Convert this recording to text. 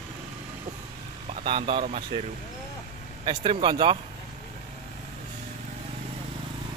Pak Tanto Mas Heru. Ekstrim konco.